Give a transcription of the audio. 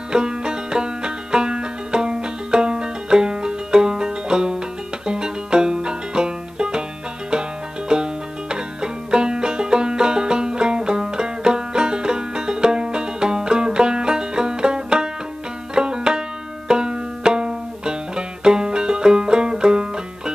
(no speech)